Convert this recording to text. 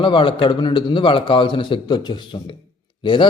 వాళ్ళకి కడుపు నిండుతుంది, వాళ్ళకి కావాల్సిన శక్తి వచ్చేస్తుంది. లేదా